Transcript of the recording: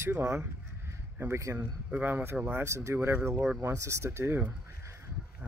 Too long, and we can move on with our lives and do whatever the Lord wants us to do.